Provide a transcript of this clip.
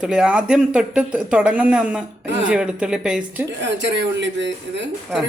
ആദ്യം തൊട്ട് തുടങ്ങുന്ന ഒന്ന് ഇഞ്ചി വെളുത്തുള്ളി പേസ്റ്റ്, ചെറിയ ഉള്ളി, ഇത് ചെറിയ.